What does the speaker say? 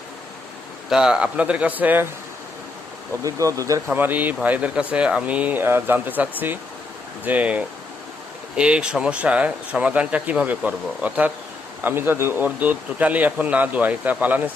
তা আপনাদের কাছে, অভিজ্ঞ দুধের খামারি ভাইদের কাছে আমি জানতে চাচ্ছি যে এই সমস্যার সমাধানটা কিভাবে করব। অর্থাৎ আমি যদি ওর দুধ টোটালি এখন না দোয়াই, তা পালানের।